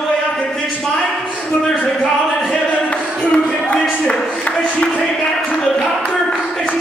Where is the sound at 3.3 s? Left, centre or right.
Left.